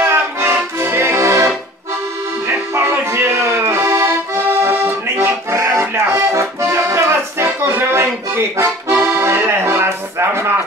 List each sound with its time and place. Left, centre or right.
0.0 s accordion: right
0.8 s music: right
2.4 s accordion: right
5.6 s accordion: right